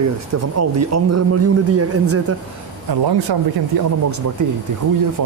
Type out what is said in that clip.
Van al die andere miljoenen die erin zitten. En langzaam begint die Anammox-bacterie te groeien. Van